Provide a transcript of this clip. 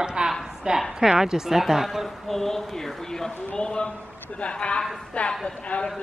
Half step. Okay, I just said that. I put a pole here for you to hold them to the half a step that's out of the